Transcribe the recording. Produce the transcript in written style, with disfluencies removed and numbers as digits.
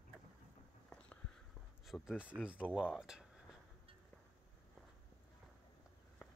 So this is the lot.